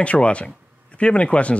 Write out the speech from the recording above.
Thanks for watching. If you have any questions